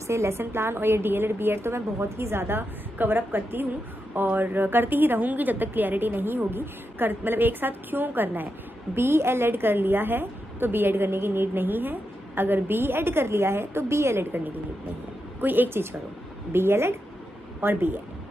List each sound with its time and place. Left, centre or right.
0.0 s a woman's voice: right
0.4 s a woman's voice: right
8.9 s a woman's voice: right
15.4 s a woman's voice: right
16.5 s a woman's voice: right
17.6 s a woman's voice: right